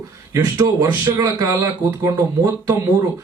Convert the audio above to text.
ಎಷ್ಟೋ ವರ್ಷಗಳ ಕಾಲ ಕೂತ್ಕೊಂಡು 33.